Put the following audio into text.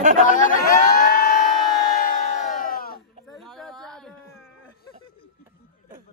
सही पहचान है।